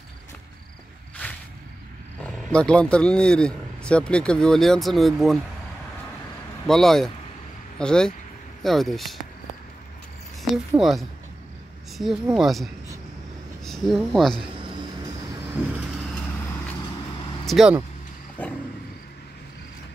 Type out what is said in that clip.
Dacă la întâlnire se aplică violență, nu e bun. Balaia. Așa-i? Ia uite și. Și frumoasă. Și frumoasă. Și frumoasă. Țiganul.